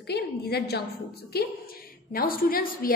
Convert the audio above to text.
Okay, these are junk foods. Okay, now students, we